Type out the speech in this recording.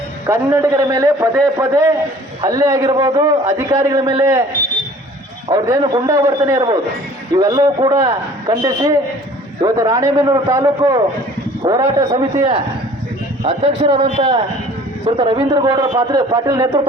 ಕನ್ನಡಿಗರ ಮೇಲೆ ಪದೇ ಪದೇ ಹಲ್ಲೆ ಆಗಿರ್ಬೋದು, ಅಧಿಕಾರಿಗಳ ಮೇಲೆ ಅವ್ರದ್ದೇನು ಗುಂಡಾವರ್ತನೆ ಇರ್ಬೋದು, ಇವೆಲ್ಲವೂ ಕೂಡ ಖಂಡಿಸಿ ಇವತ್ತು ರಾಣೆಬೆನ್ನೂರು ತಾಲೂಕು ಹೋರಾಟ ಸಮಿತಿಯ ಅಧ್ಯಕ್ಷರಾದಂಥ ಶ್ರೀಯುತ ರವೀಂದ್ರ ಗೌಡರ ಪಾಟೀಲ್ ನೇತೃತ್ವ.